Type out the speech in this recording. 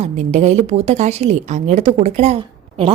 നിന്റെ കയ്യിൽ പൂത്ത കാശില്ലേ, അങ്ങെടുത്ത് കൊടുക്കടാ. എടാ.